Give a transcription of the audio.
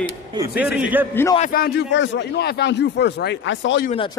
Hey, You know I found you first, right? You know I found you first, right? I saw you in that.